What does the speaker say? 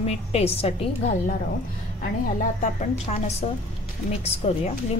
मीठ टेस्टसाठी घालणार आहोत आणि ह्याला आता आपण छान असं मिक्स करूया.